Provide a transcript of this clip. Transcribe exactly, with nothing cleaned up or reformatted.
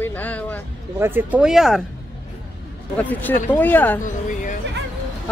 آه. بغيتي الطويار، بغيتي تشري طويار.